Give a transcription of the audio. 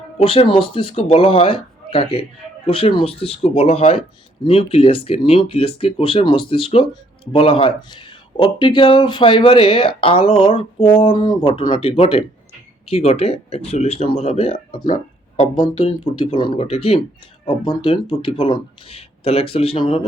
কোষের মস্তিষ্ক বলা হয় কাকে? কোষের মস্তিষ্ক বলা হয় নিউক্লিয়াসকে। নিউক্লিয়াসকে কোষের মস্তিষ্ক বলা হয়। অপটিক্যাল ফাইবারে আলোর কোন ঘটনাটি ঘটে? কি ঘটে? 41 নম্বর হবে আপনার অভ্যন্তরীণ প্রতিফলন ঘটে। কি? অভ্যন্তরীণ প্রতিফলন। তাহলে 41 নম্বর হবে।